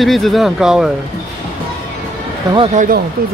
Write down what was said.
CP 值真的很高哎，赶快开动，肚子。